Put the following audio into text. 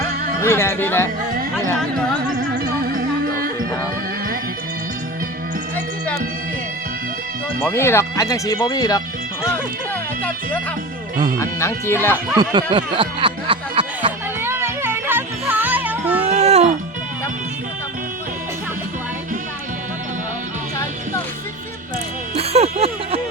นี่แหละนี่แหละนี่แหละ โอเคครับ ไอ้ที่แบบนี้นี่ บ่มีดอกอันจังสีบ่มีดอก เอออาจารย์เสือทำอยู่ อันหนังจีนแล้ว อันนี้เป็นเพลงท่อนสุดท้ายเอา แต่ผู้หญิงก็ทำค่อยๆผู้ชายนี่ต้องฟิตๆเลย